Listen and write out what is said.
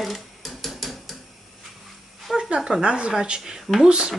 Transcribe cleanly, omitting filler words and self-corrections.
Można to nazwać mus.